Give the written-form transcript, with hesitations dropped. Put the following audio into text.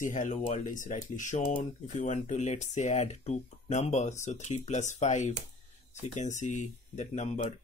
Hello world is rightly shown. If you want to, let's say, add two numbers, so 3 plus 5, so you can see that number.